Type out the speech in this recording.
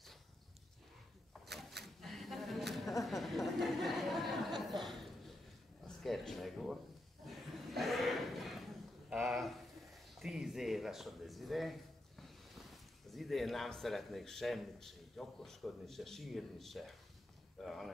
A sketch meg volt. 10 éves a Desiree. Az idén nem szeretnék semmit se így okoskodni, se sírni, se, hanem